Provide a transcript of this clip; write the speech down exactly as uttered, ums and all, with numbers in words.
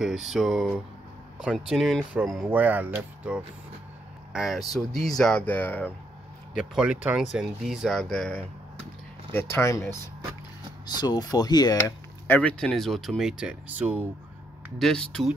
Okay, so continuing from where I left off, uh, so these are the the polytanks and these are the the timers. So for here, everything is automated. So this two.